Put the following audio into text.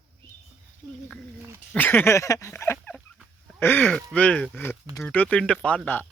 দুটো তিনটে পান্ডা।